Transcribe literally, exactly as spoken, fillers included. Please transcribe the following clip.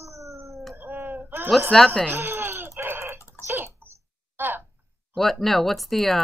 What's that thing? What? No, what's the, uh...